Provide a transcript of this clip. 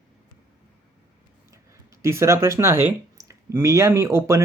तिसरा प्रश्न आहे, Miami open.